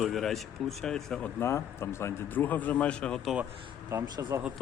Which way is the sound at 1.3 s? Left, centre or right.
Left.